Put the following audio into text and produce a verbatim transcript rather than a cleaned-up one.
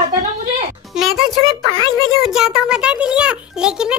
आता ना मुझे। मैं तो सुबह पाँच बजे उठ जाता हूँ पता है पिलिया, लेकिन मैं।